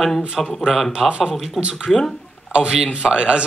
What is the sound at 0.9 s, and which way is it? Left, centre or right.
Speech, right.